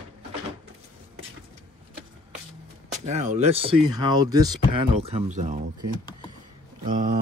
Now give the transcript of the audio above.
Now let's see how this panel comes out, okay?